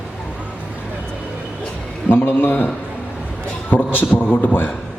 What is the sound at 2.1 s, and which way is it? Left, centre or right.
Speech, left.